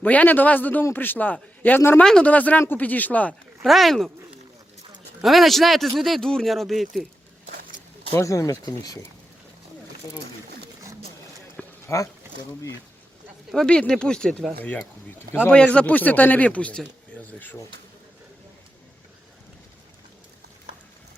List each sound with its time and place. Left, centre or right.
0.0 s speech: centre
2.0 s speech: centre
3.6 s speech: centre
5.2 s speech: centre
8.2 s speech: left
11.6 s a sound: centre
13.5 s speech: centre
15.4 s speech: centre